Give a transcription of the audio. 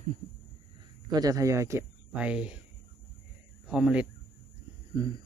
ก็จะทยอยเก็บไป เพาะเมล็ด